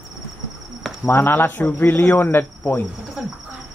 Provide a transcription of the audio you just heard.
Manala supilio net point.